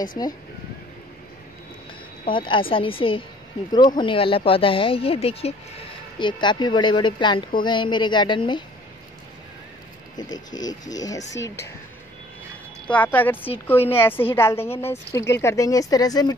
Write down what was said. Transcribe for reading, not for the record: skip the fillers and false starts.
इसमें बहुत आसानी से ग्रो होने वाला पौधा है। ये देखिए, ये काफ़ी बड़े बड़े प्लांट हो गए हैं मेरे गार्डन में। ये देखिए, एक ये है सीड। तो आप अगर सीड को इन्हें ऐसे ही डाल देंगे ना, स्प्रिंकल कर देंगे इस तरह से।